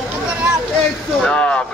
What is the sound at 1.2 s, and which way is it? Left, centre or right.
Speech, centre.